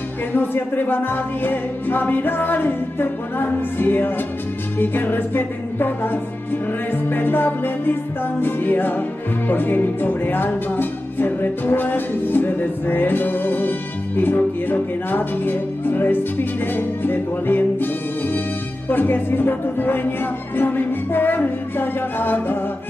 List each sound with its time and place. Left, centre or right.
0.3 s music: left
18.9 s music: left